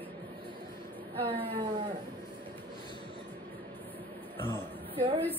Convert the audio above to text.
First.